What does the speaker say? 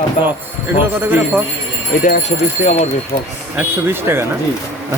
Fox, এগুলো কত করে ফক্স? এটা 120 টাকা পড়বে ফক্স। 120 টাকা না? জি।